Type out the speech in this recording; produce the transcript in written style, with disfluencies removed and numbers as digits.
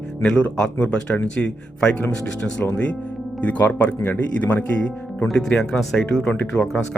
Nellore Atmakur bus stand నుంచి 5 kilometres డిస్టెన్స్లో ఉంది. ఇది కార్ పార్కింగ్ అండి. ఇది మనకి 23 acres site, 22 acres.